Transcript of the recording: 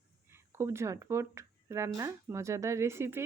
খুব ঝটপট রান্না, মজাদার রেসিপি।